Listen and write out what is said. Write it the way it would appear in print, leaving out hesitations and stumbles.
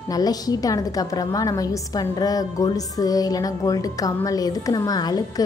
நல்லா ஹீட் ஆனதுக்கப்புறமா நம்ம யூஸ் பண்ணுற கொலுசு இல்லைன்னா கோல்டு கம்மல் எதுக்கு நம்ம அழுக்கு.